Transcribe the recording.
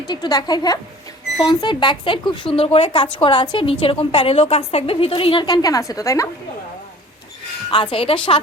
একটু দেখাই ভাইয়া। Front side back side খুব সুন্দর করে কাজ করা আছে, নিচে এরকম প্যানেলও কাজ থাকবে, ভিতরে inner can can আছে তো, তাই না? আচ্ছা, এটা।